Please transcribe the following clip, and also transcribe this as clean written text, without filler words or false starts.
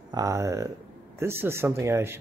This is something I